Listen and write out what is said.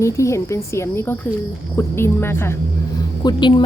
นี่ที่เห็นเป็นเสียมนี่ก็คือขุดดินมาค่ะ ขุดดินมา